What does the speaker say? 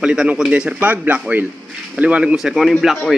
Palitan ng condenser pag black oil. Paliwanag mo, sir, kung ano yung black oil.